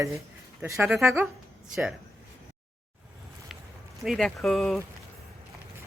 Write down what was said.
তো সাথে থাকো, চলো। এই দেখো।